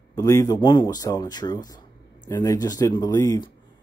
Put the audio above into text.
Believed the woman was telling the truth, and they just didn't believe.